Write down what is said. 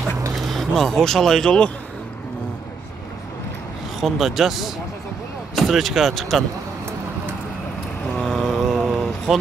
Мына Ош Алай жолу, Honda Jazz встречкага чыккан.